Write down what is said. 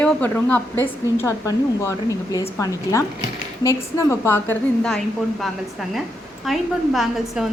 தேவைப்படுறவங்க அப்படியே ஸ்க்ரீன்ஷாட் பண்ணி உங்கள் ஆர்டர் நீங்கள் ப்ளேஸ் பண்ணிக்கலாம். நெக்ஸ்ட் நம்ம பார்க்குறது இந்த ஐம்பொன் பேங்கிள்ஸ் தாங்க. ஐம்பொன் பேங்கிள்ஸில் வந்து.